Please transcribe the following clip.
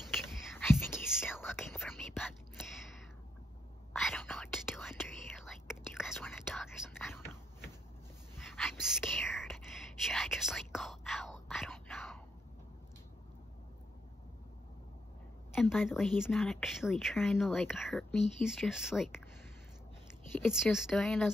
I think he's still looking for me, but I don't know what to do under here. Like, do you guys want to talk or something? I don't know. I'm scared. Should I just like go out? I don't know. And by the way, he's not actually trying to like hurt me. He's just like, it's just doing it as